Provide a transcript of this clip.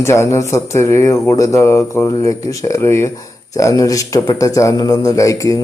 Channel subscribe ചെയ്യുക, കൂടുതൽ ആൾക്കാരിലേക്ക് ഷെയർ ചെയ്യുക. ചാനൽ ഇഷ്ടപ്പെട്ട ചാനലൊന്ന് ലൈക്ക് ചെയ്യുക.